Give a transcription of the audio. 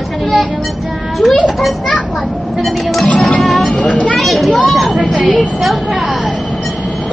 Do we touch that one? Daddy, no! Perfect. So proud.